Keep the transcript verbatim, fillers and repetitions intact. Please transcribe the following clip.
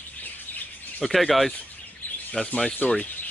Okay guys, that's my story.